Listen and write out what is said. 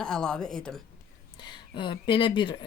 Əlavə edim. Belə bir.